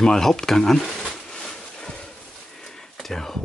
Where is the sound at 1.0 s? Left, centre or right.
Centre.